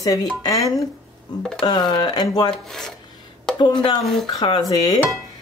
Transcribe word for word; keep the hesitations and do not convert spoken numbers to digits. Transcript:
Servi enn, euh, enn bwat pomdamour kraze.